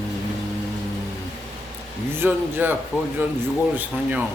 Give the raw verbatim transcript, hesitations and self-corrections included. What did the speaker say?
음, 유전자 보존 유골 성형.